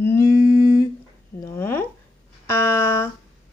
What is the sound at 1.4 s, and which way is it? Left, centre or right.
Speech, centre.